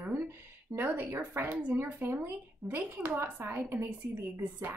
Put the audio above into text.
Know that your friends and your family, they can go outside and they see the exact